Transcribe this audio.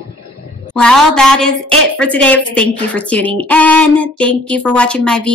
Well, that is it for today. Thank you for tuning in. Thank you for watching my